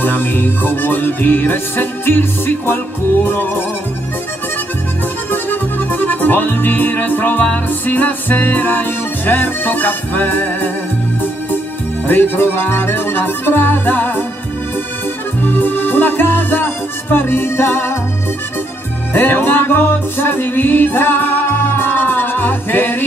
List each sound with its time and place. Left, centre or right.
0.0 s music: left
5.3 s music: left
12.1 s music: left
15.4 s music: left
19.1 s music: left